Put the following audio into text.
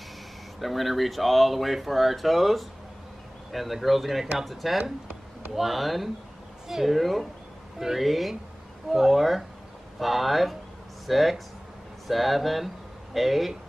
Then we're going to reach all the way for our toes. And the girls are going to count to 10. 1, 2, 3, 4, 5, 6, 7, 8.